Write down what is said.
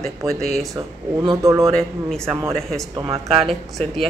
Después de eso, unos dolores, mis amores, estomacales. Sentía